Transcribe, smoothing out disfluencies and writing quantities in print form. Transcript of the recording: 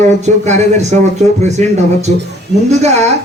అవ్వచ్చు, కార్యదర్శి అవ్వచ్చు, ప్రెసిడెంట్ అవ్వచ్చు. ముందుగా